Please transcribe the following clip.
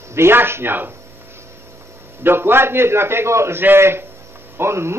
Wyjaśniał. Dokładnie dlatego, że on